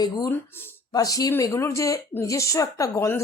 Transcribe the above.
বেগুন বা শিম এগুলোর যে নিজস্ব একটা গন্ধ।